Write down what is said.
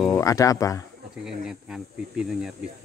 Oh, ada apa? Ajeng dengan TV nyervis.